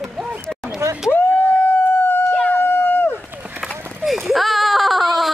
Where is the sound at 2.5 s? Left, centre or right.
Left.